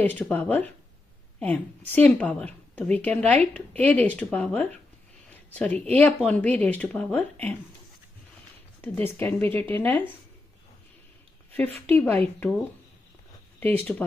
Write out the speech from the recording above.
Raised to power m, same power. So we can write a raised to power, sorry, a upon b raised to power m. So this can be written as 50 by 2 raised to power.